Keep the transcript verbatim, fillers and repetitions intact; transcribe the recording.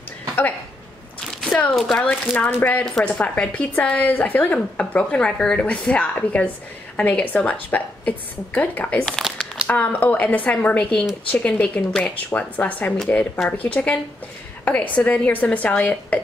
Okay, so garlic naan bread for the flatbread pizzas. I feel like I'm a broken record with that because I make it so much, but it's good, guys. Um, oh, and this time we're making chicken bacon ranch ones. Last time we did barbecue chicken. Okay, so then here's some Italian,